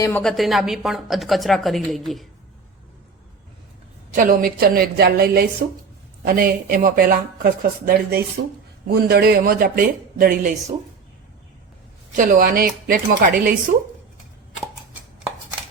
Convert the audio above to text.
મગતરીના બી પણ અધકચરા કરી લઈએ. ચલો, મિક્સરનો એક જાર લઈ લઈશું અને એમાં પહેલાં ખસખસ દળી દઈશું. ગુંદ દળ્યો એમ જ આપણે દળી લઈશું. ચલો, આને એક પ્લેટમાં કાઢી લઈશું.